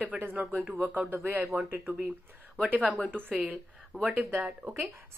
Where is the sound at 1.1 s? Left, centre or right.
Right.